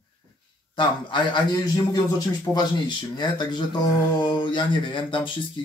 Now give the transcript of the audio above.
Tam, a nie już nie mówiąc o czymś poważniejszym, nie? Także to ja nie wiem, ja bym tam wszystkich.